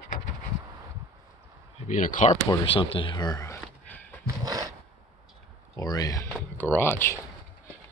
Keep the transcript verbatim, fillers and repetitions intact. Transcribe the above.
Maybe in a carport or something, or, or a garage.